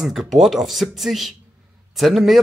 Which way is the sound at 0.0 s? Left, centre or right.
Centre.